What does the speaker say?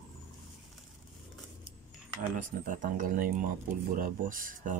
Halos natatanggal na yung mga pulbura, boss, sa